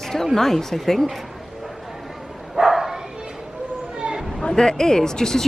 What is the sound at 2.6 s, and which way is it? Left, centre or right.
Bow-wow, centre.